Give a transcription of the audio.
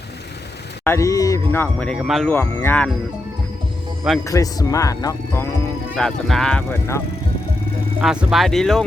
สบายดีพี่น้อง มื้อนี้ก็มาร่วมงานวันคริสต์มาสเนาะ ของศาสนาเพิ่นเนาะ สบายดีลุง